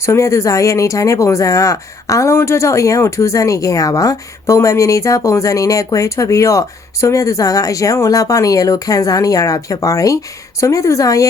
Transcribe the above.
စိုးမြတ်သူဇာရဲ့နေထိုင်တဲ့ပုံစံကအားလုံးအတွက်တော့အရမ်းကိုထူးဆန်းနေခဲ့တာပါ။ပုံမှန်မြင်နေကြပုံစံတွေနဲ့ကွဲထွက်ပြီးတော့စိုးမြတ်သူဇာကအရမ်းကိုလှပနေတယ်လို့ခံစားနေရတာဖြစ်ပါတယ်။စိုးမြတ်သူဇာရဲ့